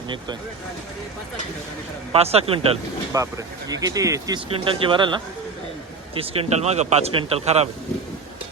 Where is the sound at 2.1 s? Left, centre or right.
Centre.